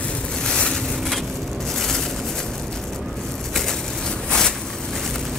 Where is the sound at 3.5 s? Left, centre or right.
Centre.